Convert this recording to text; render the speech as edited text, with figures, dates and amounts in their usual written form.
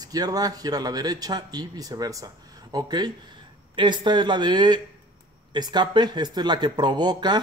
Izquierda, gira a la derecha y viceversa. Ok, esta es la de escape, esta es la que provoca.